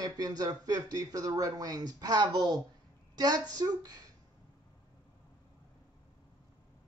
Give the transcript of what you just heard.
Champions out of 50 for the Red Wings, Pavel Datsyuk.